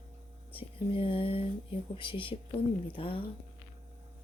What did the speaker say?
지금은 7시 10분입니다.